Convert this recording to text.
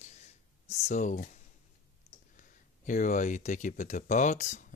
So here I take it apart.